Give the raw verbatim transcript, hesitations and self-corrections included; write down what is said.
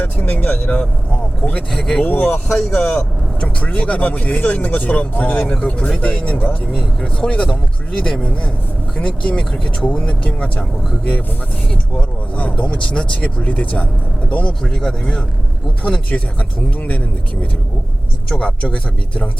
세팅된 게 아니라 어, 그게 되게 로우와 하이가 좀 분리가 너무 돼 거기만 피 펴져 있는 것처럼 분리돼 있는 어, 그 분리돼 느낌이 난다 있는 이건가? 느낌이. 그래서 소리가 너무 분리되면은 그 느낌이 그렇게 좋은 느낌 같지 않고 그게 뭔가 되게 조화로워서 너무 지나치게 분리되지 않는. 너무 분리가 되면 우퍼는 뒤에서 약간 둥둥대는 느낌이 들고 이쪽 앞쪽에서 미드랑.